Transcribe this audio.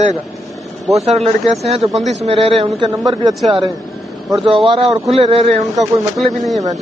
रहेगा। बहुत सारे लड़के ऐसे हैं जो बंदिश में रह रहे हैं, उनके नंबर भी अच्छे आ रहे हैं, और जो आवारा और खुले रह रहे हैं उनका कोई मतलब ही नहीं है।